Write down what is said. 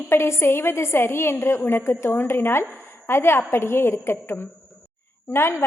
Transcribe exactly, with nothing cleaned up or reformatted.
இப்படி செய்வது சரி என்று உனக்கு தோன்றினால் அது அப்படியே இருக்கட்டும். நான்.